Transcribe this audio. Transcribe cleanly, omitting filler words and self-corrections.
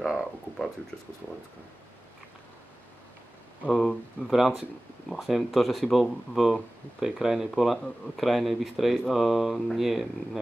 A okupáciu Československa. V rámci vlastne to, že si bol v tej Krajnej Bystrej, nie je.